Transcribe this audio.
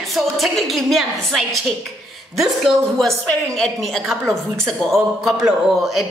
So technically me, I'm the side chick. This girl who was swearing at me a couple of weeks ago, or a couple of, or